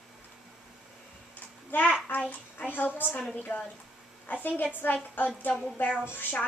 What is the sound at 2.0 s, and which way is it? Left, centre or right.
A child's voice, left.